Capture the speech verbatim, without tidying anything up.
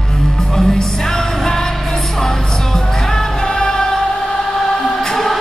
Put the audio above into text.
Or they sound like a swan, so come on.